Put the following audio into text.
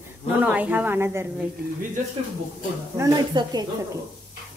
No, I have another wait. We just took book. No, it's okay, it's okay.